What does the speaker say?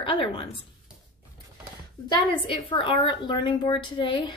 Other ones. That is it for our learning board today.